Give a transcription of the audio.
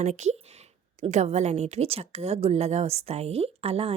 మనకి గవ్వలు అనేటివి చక్కగా గుల్లగా వస్తాయి. అలా.